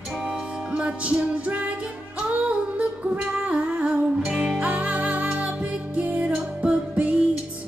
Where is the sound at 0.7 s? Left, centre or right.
Right.